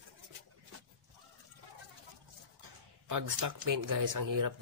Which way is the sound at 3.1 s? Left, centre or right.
Right.